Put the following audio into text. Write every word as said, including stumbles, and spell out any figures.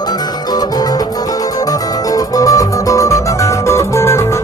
(no speech)